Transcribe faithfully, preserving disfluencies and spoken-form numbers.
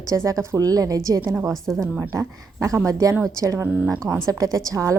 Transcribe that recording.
వచ్చేసాక full energy అయితే నాకు వస్తుంది అనమాట. నాకు ఆ మధ్యాహ్నం వచ్చేయడం అన్న కాన్సెప్ట్ అయితే చాలా.